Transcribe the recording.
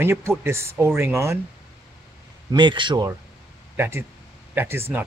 When you put this O-ring on, make sure that it is not